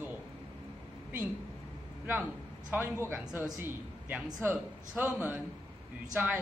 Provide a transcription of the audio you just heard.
并让超音波感测器量测车门与障碍。